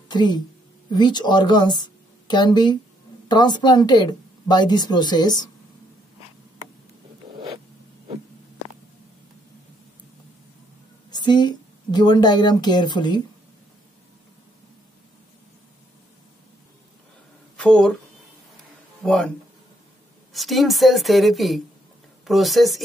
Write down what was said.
3. Which organs can be transplanted by this process? See given diagram carefully. 4. 1. Stem cell therapy process.